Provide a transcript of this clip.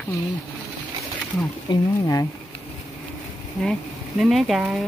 Im nó nhà. Né né cha.